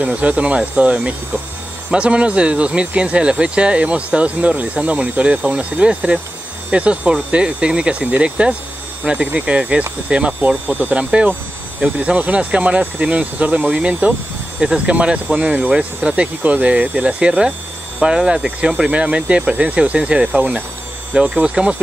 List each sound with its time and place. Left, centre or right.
0.0 s speech: right
20.3 s speech: right
21.1 s speech: right